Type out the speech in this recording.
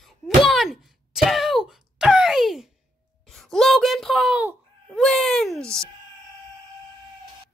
1, 2, 3! Logan Paul wins!